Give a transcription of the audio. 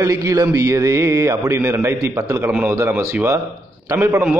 கிளம்பியதே அப்படின்னு 2010 கிளம்புனது தான் நம்ம சிவா. தமிழ் படம்.